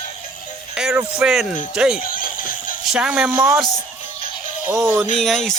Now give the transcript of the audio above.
Elephant เจ้ย ช้างแมมมอส โอ้ นี่ไง